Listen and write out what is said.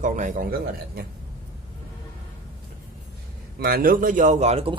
Con này còn rất là đẹp nha. Mà nước nó vô rồi nó cũng.